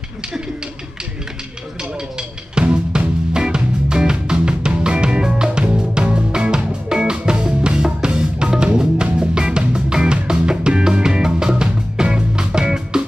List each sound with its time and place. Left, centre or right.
1.8 s music: right